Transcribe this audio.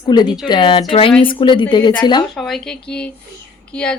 স্কুলে দিতে, ড্রয়িং স্কুলে দিতে গেছিলাম। সবাইকে কি কি।